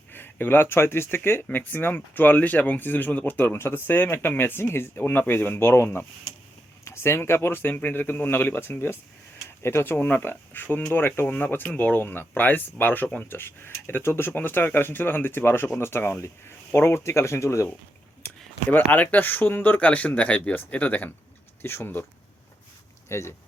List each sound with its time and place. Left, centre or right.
0.1 s speech: left
7.7 s speech: left
11.9 s speech: left
18.7 s speech: left
21.6 s speech: left
23.0 s speech: left